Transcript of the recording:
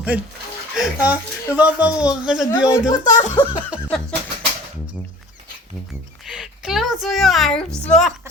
Ha? Nababanguhan ka sa deodorant. Close mo yung arms mo.